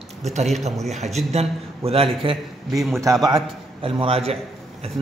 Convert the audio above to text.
بطريقة مريحة جدا، وذلك بمتابعة المراجع.